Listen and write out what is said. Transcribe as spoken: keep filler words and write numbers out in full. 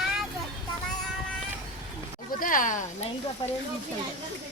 కాకపోతే line safari అని తీసుకెళ్తాం.